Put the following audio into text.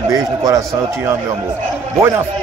Beijo no coração, eu te amo, meu amor. Boi na